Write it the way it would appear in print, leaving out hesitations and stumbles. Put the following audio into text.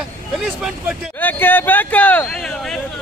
Punishment ಕೊಟ್ಟು. ಬೇಕೇ ಬೇಕು.